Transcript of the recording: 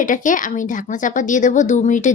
এটাকে আমি ঢাকনা চাপা দিয়ে দেবো 2 মিনিটের।